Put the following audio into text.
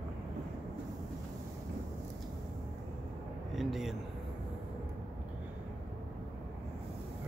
Indian.